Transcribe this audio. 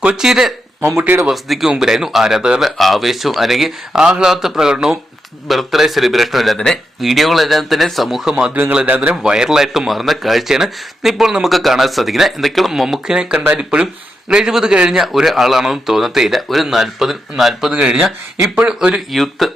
കൊച്ചിയിലെ മമ്മൂട്ടിയുടെ വസതിക്ക് മുമ്പിലായിരുന്നു ആരാധകരുടെ ആവേശവും അല്ലെങ്കിൽ ആഹ്ലാദ പ്രകടനവും ബർത്ത്ഡേ സെലിബ്രേഷനും എല്ലാം തന്നെ. വീഡിയോകളെല്ലാം തന്നെ സമൂഹ മാധ്യമങ്ങളെല്ലാം തന്നെ വൈറലായിട്ട് മാറുന്ന കാഴ്ചയാണ് ഇപ്പോൾ നമുക്ക് കാണാൻ സാധിക്കുന്നത്. എന്തൊക്കെയാണ് മമ്മൂക്കിനെ കണ്ടാൽ ഇപ്പോഴും 70 കഴിഞ്ഞ ഒരാളാണെന്ന് തോന്നത്തേയില്ല. ഒരു 40 കഴിഞ്ഞ ഇപ്പോഴും ഒരു യൂത്ത്.